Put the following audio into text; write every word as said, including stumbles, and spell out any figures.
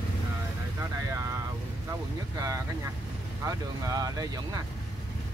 Rồi đây tới đây tới quận nhất cả nhà, ở đường Lê Duẩn nè.